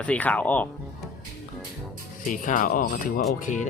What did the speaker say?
สีขาวออก สีขาวออกก็ถือว่าโอเค